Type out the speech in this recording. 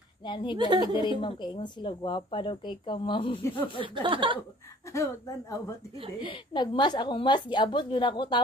Nanhi biya mi diri, ma'am, kay ingon sila gwapa daw kay ka, ma'am. Magtanaw. Magtanaw ba ti? Nagmas akong mas giabot gyud ako.